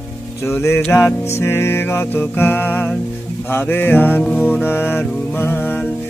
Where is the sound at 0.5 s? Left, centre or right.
Left.